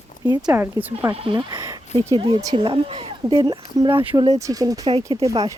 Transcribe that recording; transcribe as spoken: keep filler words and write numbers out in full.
Piece, আর কিছু পাখনা রেখে দিয়েছিলাম। দেন আমরা আসলে চিকেন ফ্রাই খেতে বাসা।